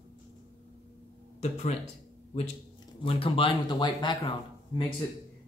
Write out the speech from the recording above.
The print, which when combined with the white background, makes it